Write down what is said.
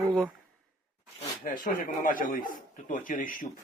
Було. Що ж як воно почало тут через щуп?